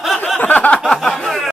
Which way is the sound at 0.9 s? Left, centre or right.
Centre.